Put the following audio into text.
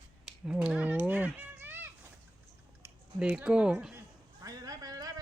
โอ้โห เลโก้